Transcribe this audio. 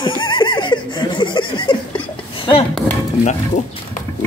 Nako.